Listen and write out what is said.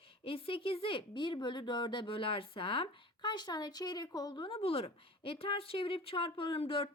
8'i 1 bölü 4'e bölersem kaç tane çeyrek olduğunu bulurum. Ters çevirip çarparım 4.